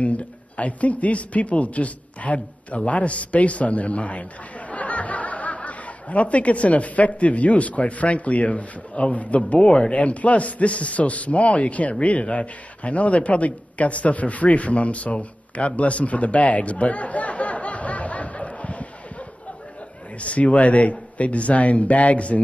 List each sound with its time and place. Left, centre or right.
0.0 s speech: left
9.5 s a man's voice: left